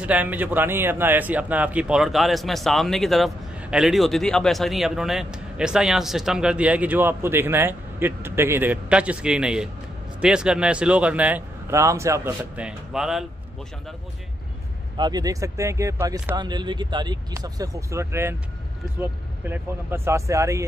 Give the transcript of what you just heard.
Time में जो पुरानी अपना ऐसी अपना आपकी पॉलर्ड कार है, इसमें सामने की तरफ LED होती थी। अब ऐसा नहीं है, अब इन्होंने ऐसा यहाँ सिस्टम कर दिया है कि जो आपको देखना है ये देखिए, देखिए टच स्क्रीन है, ये तेज़ करना है स्लो करना है आराम से आप कर सकते हैं। बहरहाल बहुत शानदार कोच है। आप ये देख सकते हैं कि पाकिस्तान रेलवे की तारीख की सबसे खूबसूरत ट्रेन इस वक्त प्लेटफॉर्म नंबर 7 से आ रही है।